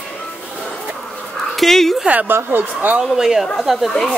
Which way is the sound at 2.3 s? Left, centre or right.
Right.